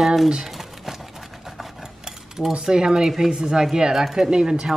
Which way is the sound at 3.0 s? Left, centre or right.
Centre.